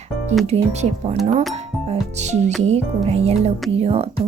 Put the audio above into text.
ပြည်တွင်းဖြစ်ပေါ့နော်ချည်တွေကိုယ်တိုင်ရက်လုပ်ပြီးတော့အသုံး